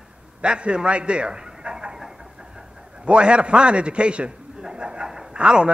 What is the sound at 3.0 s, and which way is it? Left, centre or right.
A man's voice, right.